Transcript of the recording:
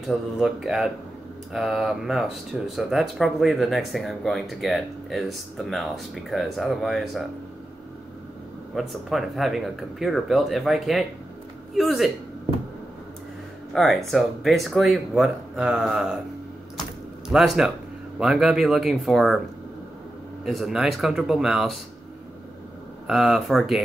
To look at mouse too. So that's probably the next thing I'm going to get is the mouse, because otherwise, what's the point of having a computer built if I can't use it? Alright, so basically what, last note, what I'm going to be looking for is a nice comfortable mouse for